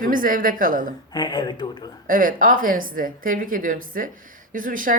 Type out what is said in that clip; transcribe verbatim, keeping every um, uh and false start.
Hepimiz evde kalalım. He, evet, doğru. Evet, aferin size. Tebrik ediyorum sizi. Yusuf işaret.